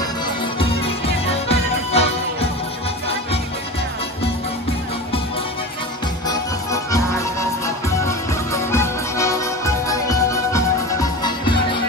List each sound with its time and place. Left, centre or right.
0.6 s music: centre
6.2 s music: centre
8.5 s music: centre